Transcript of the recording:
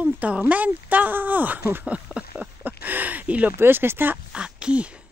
Un tormento. Y lo peor es que está aquí.